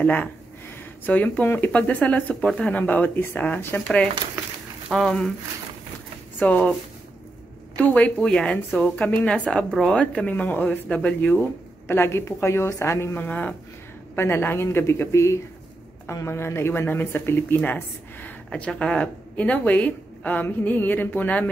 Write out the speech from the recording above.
So, yung pong ipagdasal at suportahan ng bawat isa. Siyempre, so, two-way po yan. So, kaming nasa abroad, kaming mga OFW, palagi po kayo sa aming mga panalangin gabi-gabi, ang mga naiwan namin sa Pilipinas. At saka, in a way, hinihingi rin po namin.